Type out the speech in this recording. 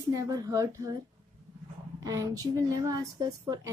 Never hurt her, and she will never ask us for.